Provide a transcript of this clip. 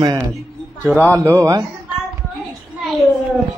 में चुरा लो है।